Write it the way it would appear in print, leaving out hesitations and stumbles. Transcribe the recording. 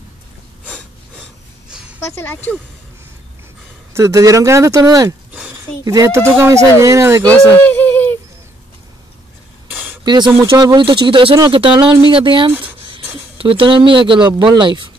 Pásala chu. ¿Te dieron ganas de estornudar? Sí. Y tienes toda tu camisa llena de cosas. Pide, son muchos arbolitos chiquitos. Eso no es lo que estaban las hormigas de antes. Tuviste una hormiga que los Ball Life.